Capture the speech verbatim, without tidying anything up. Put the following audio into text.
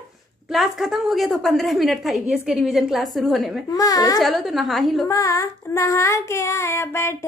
Class खत्म हो गया तो पंद्रह मिनट था E V S के रिवीजन क्लास शुरू होने में। माँ चलो तो नहा ही लो। माँ नहा के आया बैठ।